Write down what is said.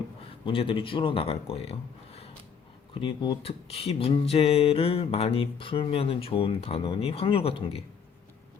문제들이 줄어 나갈 거예요. 그리고 특히 문제를 많이 풀면은 좋은 단원이 확률과 통계.